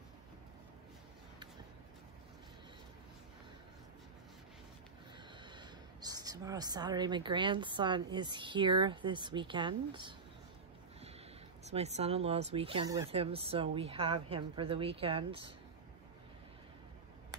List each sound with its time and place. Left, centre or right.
5.4 s speech: centre
11.6 s speech: centre